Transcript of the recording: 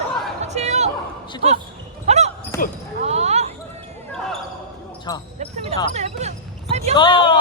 터치해요. 시토스. 바로. 아, 자. 레프트입니다. 자. 상대 레프트. 사이 비었어요.